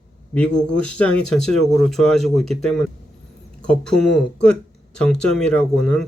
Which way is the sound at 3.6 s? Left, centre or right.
Centre.